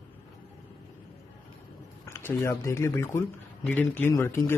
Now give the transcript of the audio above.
चलिए आप देख ले, बिल्कुल neat and clean working के।